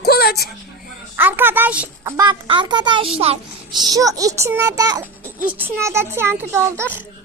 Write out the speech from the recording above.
Kolaç. Arkadaş bak arkadaşlar, şu içine de TNT doldur.